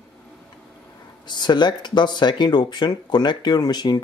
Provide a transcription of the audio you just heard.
Select the second option, connect your machine